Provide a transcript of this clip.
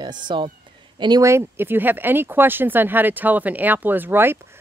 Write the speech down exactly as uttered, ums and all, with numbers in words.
So anyway, if you have any questions on how to tell if an apple is ripe,